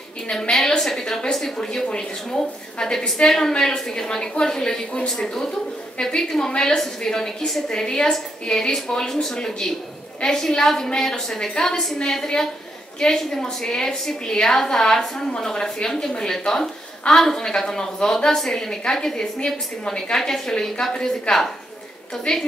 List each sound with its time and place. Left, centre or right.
0.5 s a woman's voice: centre